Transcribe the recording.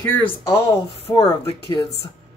Here's all four of the kids.